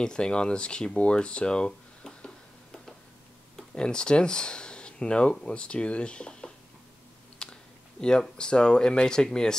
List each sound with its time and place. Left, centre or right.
0.0 s speech: centre
7.4 s a sound: centre
8.0 s speech: centre